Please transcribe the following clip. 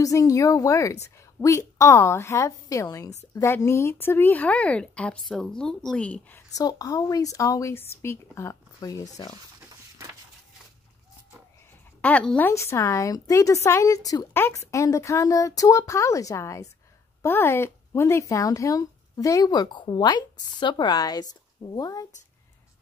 Using your words. We all have feelings that need to be heard. Absolutely. So always, always speak up for yourself. At lunchtime, they decided to ask Anaconda to apologize. But when they found him, they were quite surprised. What?